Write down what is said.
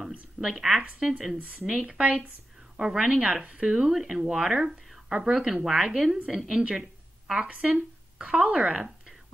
Like accidents and snake bites, or running out of food and water, or broken wagons and injured oxen, cholera.